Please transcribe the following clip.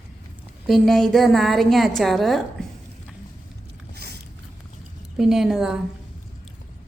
പിന്നെ ഇത് നാരങ്ങ അച്ചാറ്. പിന്നെ എന്നതാ?